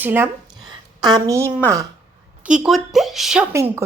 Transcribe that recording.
ছিলাম আমি, মা, কি করতে? শপিং করতে।